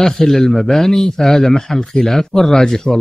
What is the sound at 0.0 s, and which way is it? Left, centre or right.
Speech, centre.